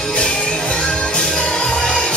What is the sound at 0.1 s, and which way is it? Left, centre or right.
Music, left.